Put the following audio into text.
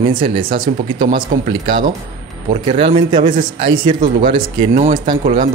Se les hace un poquito más complicado, porque realmente a veces hay ciertos lugares que no están colgando.